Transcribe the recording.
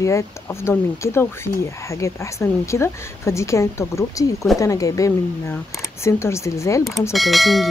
أفضل من كده وفي حاجات أحسن من كده. فدي كانت تجربتي، كنت أنا جايباه من سنتر زلزال ب35 جنيه.